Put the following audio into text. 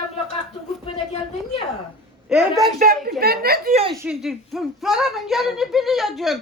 Abla kalktın kubbede geldin ya. Ben ne diyor şimdi? Paranın yerini biliyor diyor.